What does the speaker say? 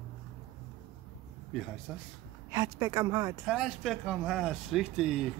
Wie heißt das? Herzberg am Harz. Herzberg am Harz, richtig.